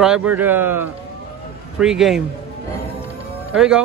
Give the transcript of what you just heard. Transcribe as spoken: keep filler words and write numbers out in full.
Driver the pre-game. There you go.